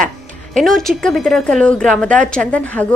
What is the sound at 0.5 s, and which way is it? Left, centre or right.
Speech, centre.